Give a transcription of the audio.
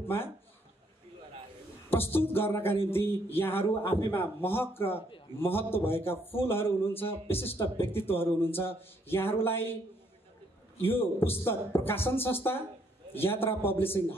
रूपमा प्रस्तुत गर्नका निम्ति यहाँहरू आफैमा महक र महत्त्व भएका फुलहरू हुनुहुन्छ, विशिष्ट व्यक्तित्वहरू हुनुहुन्छ। यहाँहरूलाई यो पुस्तक प्रकाशन संस्था यात्रा पब्लिसिङ।